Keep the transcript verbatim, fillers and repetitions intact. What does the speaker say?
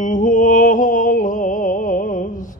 All us.